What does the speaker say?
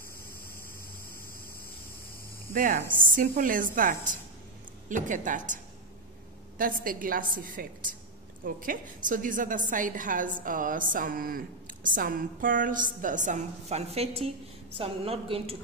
There, simple as that. Look at that. That's the glass effect. Okay, so this other side has some pearls, some funfetti. So I'm not going to